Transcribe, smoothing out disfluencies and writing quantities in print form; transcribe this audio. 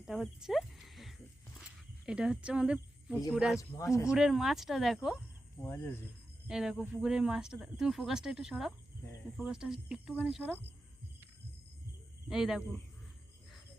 এটা হচ্ছে আমাদের পুকুর, আর পুকুরের মাছটা দেখো। মাছ আছে। এই দেখো পুকুরের মাছটা, তুমি ফোকাসটা একটু সরাও, ফোকাসটা একটুখানি সরাও। এই দেখো।